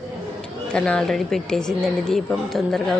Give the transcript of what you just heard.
తను ఆల్రెడీ పెట్టేసిందండి దీపం. తొందరగా.